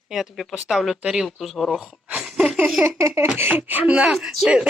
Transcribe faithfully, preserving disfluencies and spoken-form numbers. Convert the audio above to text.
Я тобі поставлю тарілку з горохом. На, ти,